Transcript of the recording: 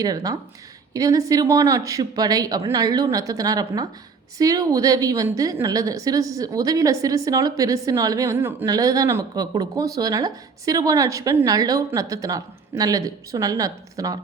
வீரர் தான். இது வந்து சிறுபாணாற்றுப்படை அப்படின்னு நல்லூர் நத்தத்தனார் அப்படின்னா சிறு உதவி வந்து நல்லது. சிறு உதவியில் சிறுசுனாலும் பெருசுனாலுமே வந்து நல்லது தான் நமக்கு கொடுக்கும். ஸோ அதனால் சிறுபாணாற்றுப்படை நல்லூர் நத்தத்தனார் நல்லது. ஸோ நல்ல நத்தத்தனார்.